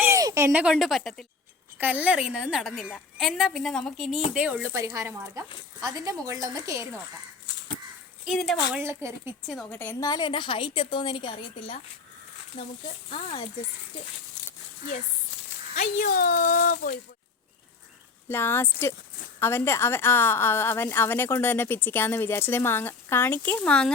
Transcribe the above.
എന്നെ കൊണ്ട് പറ്റത്തില്ല. കല്ലെറിയുന്നത് നടന്നില്ല. എന്നാൽ പിന്നെ നമുക്കിനി ഇതേ ഉള്ളൂ പരിഹാരമാർഗം. അതിന്റെ മുകളിലൊന്ന് കയറി നോക്കാം. ഇതിന്റെ മുകളിൽ കയറി പിച്ച് നോക്കട്ടെ. എന്നാലും എന്റെ ഹൈറ്റ് എത്തുമെന്ന് എനിക്കറിയത്തില്ല. നമുക്ക് ജസ്റ്റ് യെസ്. അയ്യോ, പോയി പോയി. ലാസ്റ്റ് അവനെ കൊണ്ട് തന്നെ പിച്ചിക്കാമെന്ന് വിചാരിച്ചതേ. മാങ്ങ കാണിക്കേ, മാങ്ങ.